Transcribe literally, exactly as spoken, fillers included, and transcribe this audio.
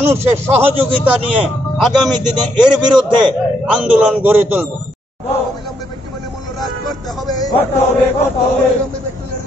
মানুষের সহযোগিতা নিয়ে আগামী দিনে এর বিরুদ্ধে আন্দোলন গড়ে তুলব। অবিলম্বে পেট্রোলের মূল্য হ্রাস করতে হবে। অবিলম্বে পেট্রোলের।